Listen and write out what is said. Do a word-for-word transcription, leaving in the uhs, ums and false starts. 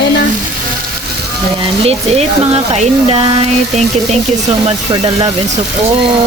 Ayan, let's eat, mga kainday. Thank you, thank you so much for the love and support.